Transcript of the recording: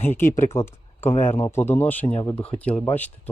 Який приклад конвеєрного плодоношення ви би хотіли бачити?